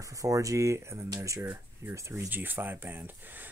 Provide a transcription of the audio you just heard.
For 4G, and then there's your 3G 5 band.